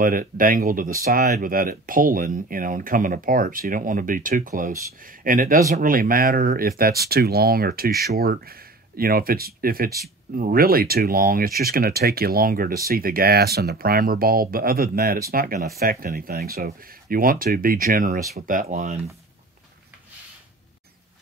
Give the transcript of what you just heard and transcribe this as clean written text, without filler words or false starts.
Let it dangle to the side without it pulling, and coming apart. So you don't want to be too close. And it doesn't really matter if that's too long or too short. You know, if it's really too long, it's just going to take you longer to see the gas and the primer ball. But other than that, it's not going to affect anything. So you want to be generous with that line.